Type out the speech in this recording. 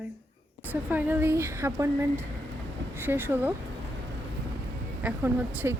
So finally appointment শেষ হলো। এখন হচ্ছে।